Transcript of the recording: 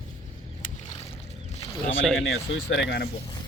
ராமலிங்கண்ணே Swiss வரைக்கும் அனுப்புவோம்.